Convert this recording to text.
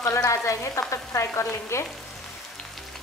Colour आ जाएंगे तब तक फ्राई कर लेंगे।